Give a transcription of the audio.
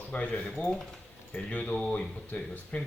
추가해줘야 되고 value도 import, 이거 스프링.